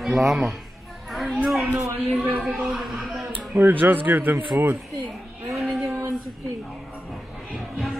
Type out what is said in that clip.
Llama. No, I mean the golden llama. We just give them food. Pig. I want to give one to pig.